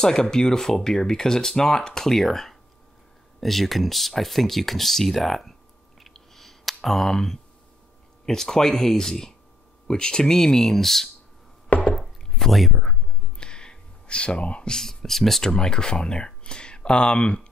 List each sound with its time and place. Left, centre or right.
0.0 s speech: centre
5.9 s clicking: centre
8.3 s speech: centre
11.8 s chopping: centre
13.4 s a sound: centre
14.8 s speech: centre
15.5 s speech: centre